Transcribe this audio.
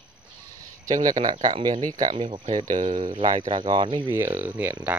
អញ្ចឹងលក្ខណៈកាក់មាសនេះកាក់មាសប្រភេទ Light Dragon នេះវានេះអណ្ដា